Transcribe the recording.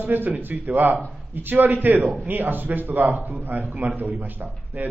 スベストについては、1割程度にアスベストが含まれておりました。